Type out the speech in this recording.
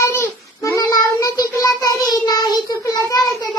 मन लावून शिकला तरी नाही चुकला शाळेत.